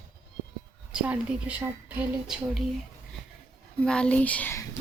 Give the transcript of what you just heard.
চারদিকে সব ফেলে ছড়িয়ে বালিশ।